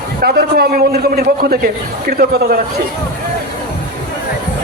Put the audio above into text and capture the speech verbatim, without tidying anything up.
তাদেরকেও আমি মন্দির কমিটির পক্ষ থেকে কৃতজ্ঞতা জানাচ্ছি।